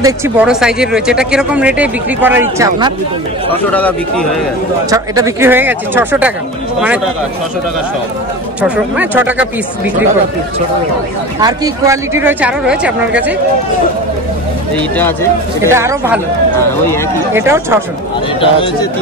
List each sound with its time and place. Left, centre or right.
0.0 s speech: centre
4.8 s a woman's voice: centre
8.5 s speech: centre
11.4 s a woman's voice: centre
14.8 s speech: centre
15.7 s a woman's voice: centre
17.3 s a woman's voice: centre
18.4 s speech: centre